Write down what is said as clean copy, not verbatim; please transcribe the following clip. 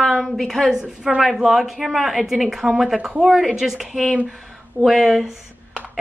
Because for my vlog camera, it didn't come with a cord. It just came with